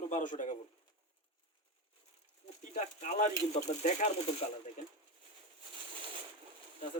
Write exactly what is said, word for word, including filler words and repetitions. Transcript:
বারোশো টাকা পড়বে। প্রতিটা কালারই কিন্তু আপনার দেখার মতন কালার দেখেন। তাছাড়া।